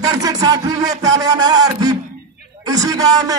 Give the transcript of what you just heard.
दर्शक साथी, ये पहलवान है हरदीप, इसी गांव में।